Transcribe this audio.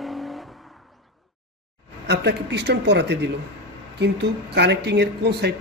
আপনাকে পিস্টন পরাতে দিল, কিন্তু কানেক্টিংয়ের কোন সাইড।